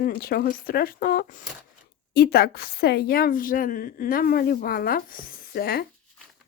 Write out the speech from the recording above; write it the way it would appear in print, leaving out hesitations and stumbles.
Нічого страшного. І так, все, я вже намалювала все.